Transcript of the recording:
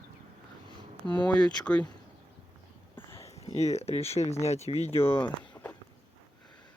Моєчкою. І рішив зняти відео.